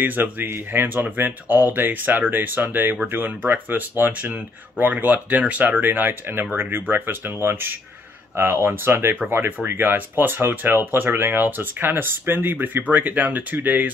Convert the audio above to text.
Of the hands-on event all day Saturday, Sunday. We're doing breakfast, lunch, and we're all going to go out to dinner Saturday night, and then we're going to do breakfast and lunch on Sunday provided for you guys, plus hotel, plus everything else. It's kind of spendy, but if you break it down to 2 days,